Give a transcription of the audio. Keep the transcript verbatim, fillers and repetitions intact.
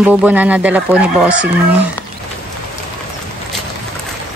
Bubo na nadala po ni Bossing.